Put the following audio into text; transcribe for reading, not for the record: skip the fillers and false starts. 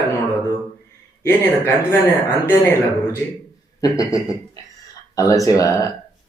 ನೋಡೋದು? ಏನಿದಕ್ಕೆ ಅಂತ್ಯನೇ ಇಲ್ಲ ಗುರುಜಿ. ಅಲ್ಲ ಶಿವ.